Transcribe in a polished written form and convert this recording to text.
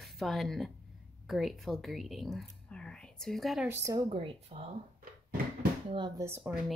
Fun, grateful greeting. All right, so we've got our So Grateful. I love this ornate.